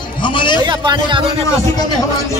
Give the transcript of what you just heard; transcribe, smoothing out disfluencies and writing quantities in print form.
हमारे निवासी का मेहमान।